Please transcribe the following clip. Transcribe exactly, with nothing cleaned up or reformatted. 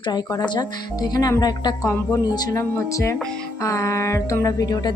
Try করা যাক। তো এখানে আমরা একটা কম্বো নিয়েছিলাম হচ্ছে, আর তোমরা ভিডিওটা।